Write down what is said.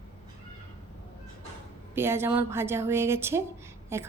পেঁয়াজ আমার ভাজা হয়ে গেছে। এখন।